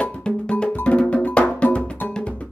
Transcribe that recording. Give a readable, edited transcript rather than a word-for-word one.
(no speech)